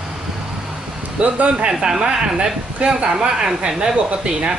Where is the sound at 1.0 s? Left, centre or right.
Right.